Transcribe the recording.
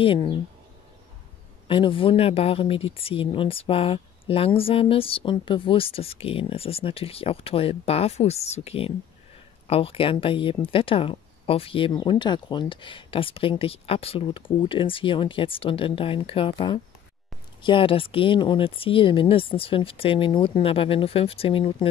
Gehen eine wunderbare Medizin, und zwar langsames und bewusstes Gehen. Es ist natürlich auch toll, barfuß zu gehen, auch gern bei jedem Wetter, auf jedem Untergrund. Das bringt dich absolut gut ins Hier und Jetzt und in deinen Körper. Ja, das Gehen ohne Ziel, mindestens 15 Minuten, aber wenn du 15 Minuten